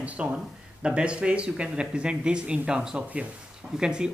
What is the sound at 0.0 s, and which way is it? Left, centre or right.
Speech, right.